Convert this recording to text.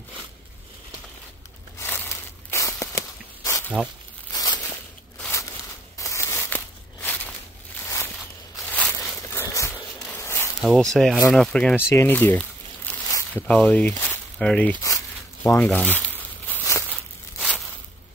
Nope. I will say, I don't know if we're going to see any deer. They're probably already long gone.